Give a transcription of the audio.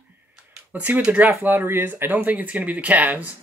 Let's see what the draft lottery is. I don't think it's going to be the Cavs.